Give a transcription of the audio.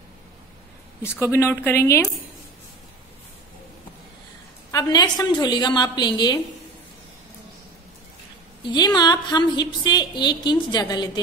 इसको भी नोट करेंगे। अब नेक्स्ट हम झोली का माप लेंगे। ये माप हम हिप से 1 इंच ज्यादा लेते।